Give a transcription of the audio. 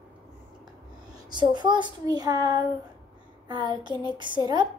So first we have Alkinic syrup.